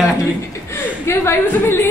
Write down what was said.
कि भाई वो तुम्हें ले।